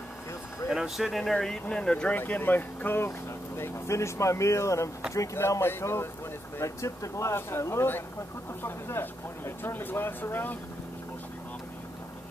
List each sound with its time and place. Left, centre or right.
0.7 s speech: centre
2.1 s speech: left
3.5 s speech: left